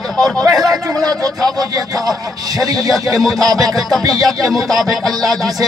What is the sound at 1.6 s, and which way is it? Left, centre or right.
Speech, right.